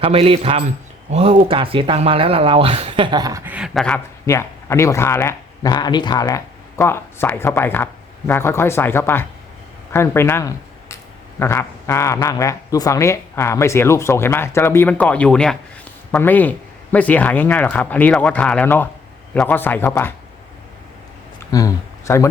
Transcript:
ถ้าไม่รีบทำโอ้โอกาสเสียตังค์มาแล้วล่ะเรา นะครับ เนี่ย อันนี้พอทาแล้วนะฮะอันนี้ทาแล้วก็ใส่เข้าไปครับนะค่อยๆใส่เข้าไป ให้มันไปนั่ง นะครับนั่งแล้วดูฝั่งนี้ไม่เสียรูปทรงเห็นไหมจระบีมันเกาะอยู่เนี่ย มันไม่เสียหายง่ายๆหรอกครับ อันนี้เราก็ทาแล้วเนาะเราก็ใส่เข้าไป ใส่เหมือน